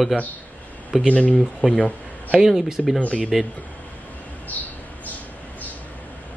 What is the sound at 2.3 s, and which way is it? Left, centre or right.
Speech, centre.